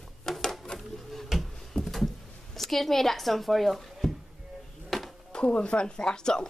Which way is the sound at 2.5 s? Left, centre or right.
Centre.